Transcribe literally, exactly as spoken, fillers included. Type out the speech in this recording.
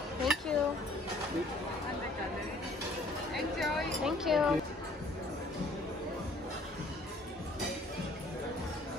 Thank you. Enjoy. Thank you.